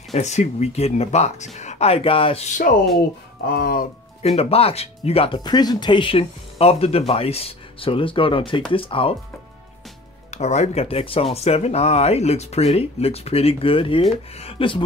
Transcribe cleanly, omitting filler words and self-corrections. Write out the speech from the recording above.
And see what we get in the box. All right, guys, so in the box, you got the presentation of the device. So let's go ahead and take this out. All right, we got the XON 7. All right, looks pretty good here. Let's move.